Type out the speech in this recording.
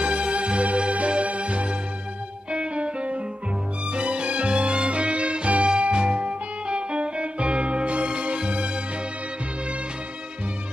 (no speech)